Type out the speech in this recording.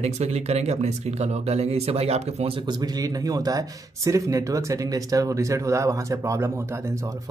Settings पे click करेंगे, अपने स्क्रीन का लॉक डालेंगे। इससे भाई आपके फ़ोन से कुछ भी डिलीट नहीं होता है, सिर्फ network setting reset होता है, वहाँ से प्रॉब्लम होता है, then solve.